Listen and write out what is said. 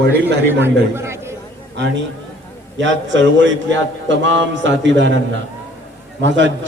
वडीलधारी मंडळी आणि या चळवळीतल्या तमाम साथीदारांना माझा.